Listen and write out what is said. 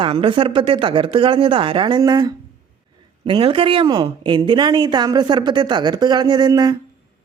താമ്രസർപ്പത്തെ തകർത്ത് കളഞ്ഞത് ആരാണെന്ന്? നിങ്ങൾക്കറിയാമോ എന്തിനാണ് ഈ താമ്രസർപ്പത്തെ തകർത്ത് കളഞ്ഞതെന്ന്?